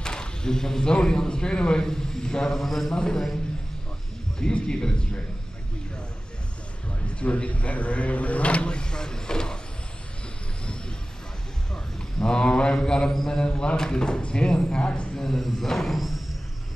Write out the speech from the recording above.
Here comes Zoe on the straightaway. She's driving the red Mustang. She's keeping it straight. These two are getting better every run. All right, we got a minute left. It's Tim, Paxton, and Zoe.